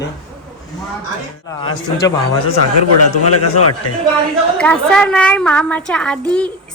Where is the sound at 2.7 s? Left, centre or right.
Left.